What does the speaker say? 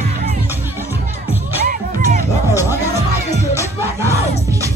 Uh-oh, I got a mic again. It's back on.